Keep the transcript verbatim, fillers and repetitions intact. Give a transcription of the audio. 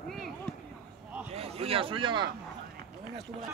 Suya, suya va. No vengas tú por.